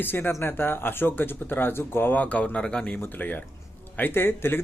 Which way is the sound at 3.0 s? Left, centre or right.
Left.